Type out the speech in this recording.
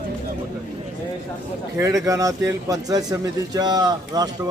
खेड गणातील पंचायत समितीच्या राष्ट्रवादी.